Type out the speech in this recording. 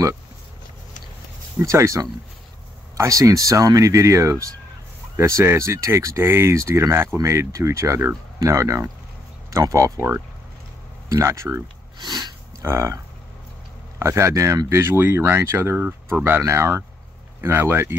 Look, let me tell you something. I've seen so many videos that says it takes days to get them acclimated to each other. No, don't. Don't fall for it. Not true. I've had them visually around each other for about an hour, and I let